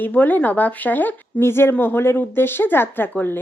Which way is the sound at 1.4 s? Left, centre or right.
Left.